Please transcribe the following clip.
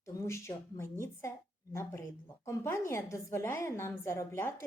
тому що мені це набридло. Компанія дозволяє нам заробляти.